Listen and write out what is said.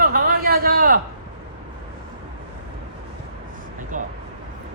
강하게 하자. 그러니까.